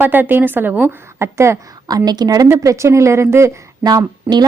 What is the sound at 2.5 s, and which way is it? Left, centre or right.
A woman's voice, right.